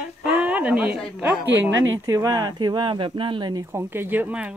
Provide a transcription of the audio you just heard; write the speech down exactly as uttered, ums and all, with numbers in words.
ป้าดอันนี้ก็เก่งนะนี่ถือว่าถือว่าแบบนั่นเลยนี่ของแกเยอะมาก